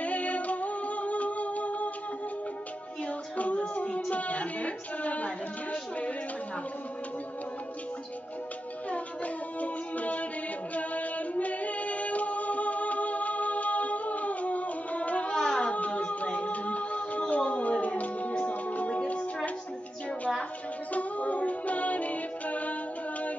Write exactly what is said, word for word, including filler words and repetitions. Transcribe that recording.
Heel toe those feet together so they're right under your shoulders, but not completely closed. Crown of the head pulls towards the floor. Rub those legs and pull it in. Give yourself a really good stretch. This is your last really good forward fold.